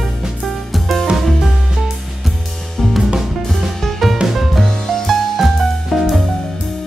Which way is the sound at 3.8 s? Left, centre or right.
Centre.